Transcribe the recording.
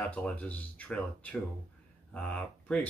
Afterlife. This is trailer 2. Pretty